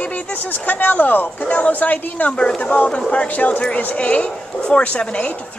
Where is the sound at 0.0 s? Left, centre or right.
Left.